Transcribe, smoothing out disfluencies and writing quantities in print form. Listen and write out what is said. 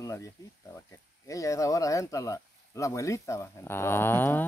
Una viejita, va, que ella a esa hora entra la abuelita, va. Entró.